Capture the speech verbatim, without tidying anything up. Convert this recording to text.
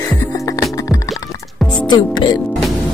Stupid.